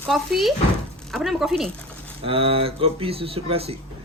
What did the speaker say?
Kopi. Apa nama kopi ni? Kopi susu klasik.